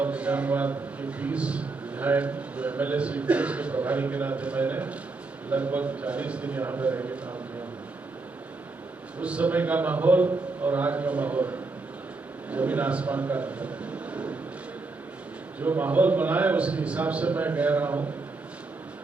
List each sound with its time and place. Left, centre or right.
0.0 s a man's voice: centre
9.2 s a man's voice: centre
15.6 s a man's voice: right